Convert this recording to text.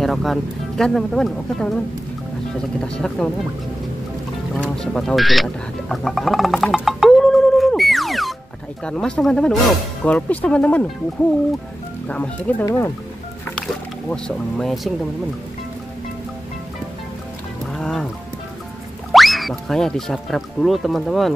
Serokan ikan teman-teman. Oke teman-teman, langsung saja kita serok teman-teman. Wow, siapa tahu di sini ada harta karun teman-teman. Wow, ada ikan emas teman-teman. Wow, goldfish teman-teman. Wuhu, nggak masukin teman-teman. Wow, so amazing teman-teman. Wow, makanya di subscribe dulu teman-teman.